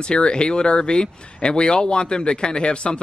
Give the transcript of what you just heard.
Here at Haylett RV, and we all want them to kind of have something